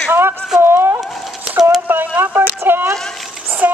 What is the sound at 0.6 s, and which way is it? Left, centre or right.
Speech, right.